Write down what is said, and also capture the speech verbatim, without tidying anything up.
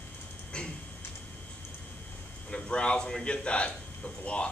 I'm gonna browse, I'm gonna get that, the block.